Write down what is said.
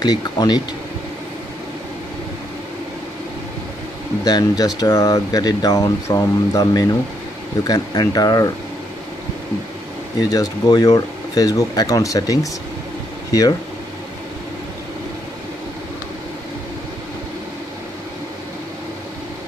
Click on it, then just get it down from the menu. You can enter, you just go your Facebook account settings here.